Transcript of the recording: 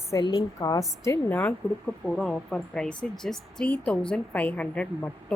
Selling cost. நான் கொடுக்க போகிற offer price just 3500 மட்டும்.